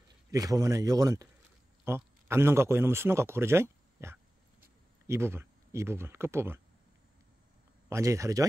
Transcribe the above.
이렇게 보면은 요거는 암놈 같고 이놈은 수놈 같고 그러죠? 야, 이 부분, 이 부분, 끝부분 완전히 다르죠?